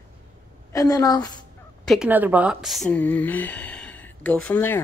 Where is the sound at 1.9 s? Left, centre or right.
Centre.